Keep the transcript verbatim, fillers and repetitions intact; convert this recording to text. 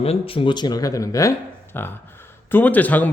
중고층이라고 해야 되는데, 자, 두 번째 작은.